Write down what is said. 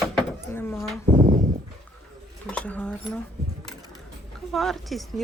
Нема. Дуже гарно. Яка вартість?